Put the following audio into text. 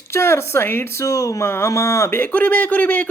Mixture sides ಮಾಮ, ಬೇಕುರಿ ಬೇಕುರಿ ಬೇಕು.